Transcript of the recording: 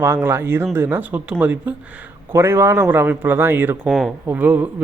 வாங்கலாம். இருந்ததுன்னா சொத்து மதிப்பு குறைவான ஒரு அமைப்பில் தான் இருக்கும்.